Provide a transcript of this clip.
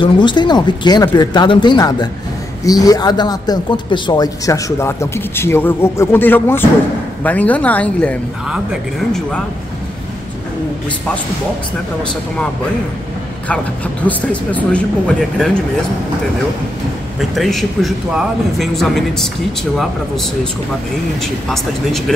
Eu não gostei não, pequena, apertada, não tem nada. E a da Latam, conta o pessoal aí o que você achou da Latam, o que que tinha? Eu contei já algumas coisas. Vai me enganar, hein, Guilherme? Nada, é grande lá. O espaço do box, né, pra você tomar banho, cara, dá pra duas, três pessoas de boa ali, é grande mesmo, entendeu? Vem três tipos de toalha e vem os amenities kit lá pra você escovar dente, pasta de dente.